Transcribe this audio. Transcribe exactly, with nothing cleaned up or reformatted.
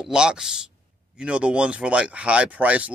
Locks, you know, the ones for like high price.